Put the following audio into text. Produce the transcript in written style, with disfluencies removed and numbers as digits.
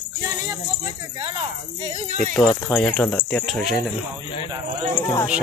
Peb tuaj thoj nyob rau ntawm tiaj rhawv zeb ntawm no.